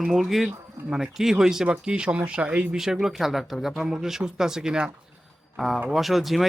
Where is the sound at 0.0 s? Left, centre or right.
Centre.